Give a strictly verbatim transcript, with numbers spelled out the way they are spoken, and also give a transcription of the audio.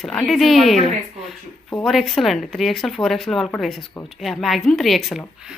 అంటే ఇది వేసుకోవచ్చు. ఫోర్ ఎక్స్ఎల్ అండి, three XL four XL వాళ్ళు కూడా వేసేసుకోవచ్చు. Maximum three XL.